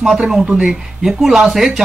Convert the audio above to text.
మాత్రమే ఉంటుంది, ఎక్కువ లాస్ అయ్యే.